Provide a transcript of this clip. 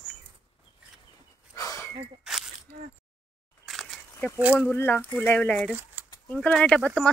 ಪೋಂದು ಉಲ್ಲ ಉಲಾಯ್ ಉಲಾಯ್ಡು ಇಂಕಲ ನೆಟೆ ಬತ್ತು.